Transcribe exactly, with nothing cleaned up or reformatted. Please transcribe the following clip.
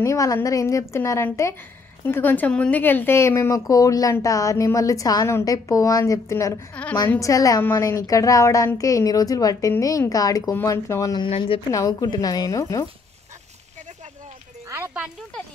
వాళ్ళందరూ ఏం చెప్తున్నారంటే ఇంకా కొంచెం ముందుకు వెళ్తే ఏమేమో కోళ్ళు అంట, నెమళ్ళు చాలా ఉంటాయి పోవా అని చెప్తున్నారు. మంచిగా అమ్మ, నేను ఇక్కడ రావడానికే ఇన్ని రోజులు పట్టింది, ఇంకా ఆడికి పొమ్మంటున్నావు నన్ను అని చెప్పి నవ్వుకుంటున్నా నేను. ఆడ బండి ఉంటది.